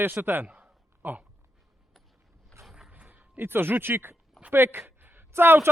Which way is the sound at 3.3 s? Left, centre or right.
Right.